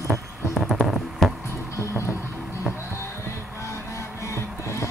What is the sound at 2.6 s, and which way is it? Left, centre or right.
Music, left.